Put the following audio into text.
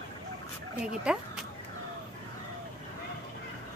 এইকেইটা।